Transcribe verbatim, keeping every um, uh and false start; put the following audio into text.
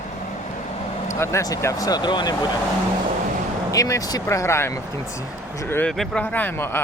Одне життя, все, другого не буде. І ми всі програємо в кінці. Ж- е, Не програємо, а.